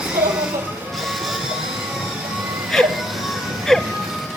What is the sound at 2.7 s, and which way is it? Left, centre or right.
Music, centre.